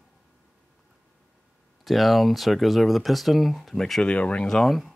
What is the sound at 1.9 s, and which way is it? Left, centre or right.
Speech, centre.